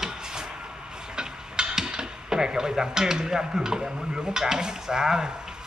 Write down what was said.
Cái này khéo phải dán thêm mới ăn thử, em mỗi đứa một cái hết giá rồi.